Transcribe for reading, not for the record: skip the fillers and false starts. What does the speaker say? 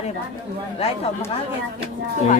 라이터 엄마가 하게 해줄게.